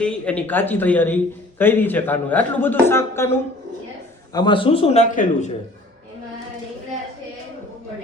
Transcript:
એની કાચી તૈયારી કરી છે કાનુ. આટલું બધું શાક કાનુ, આમાં શું શું નાખેલું છે? એમાં રીંગણા છે.